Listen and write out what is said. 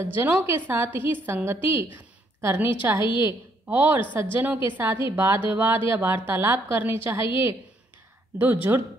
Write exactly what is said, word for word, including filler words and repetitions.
सज्जनों के साथ ही संगति करनी चाहिए और सज्जनों के साथ ही वाद विवाद या वार्तालाप करनी चाहिए। दो।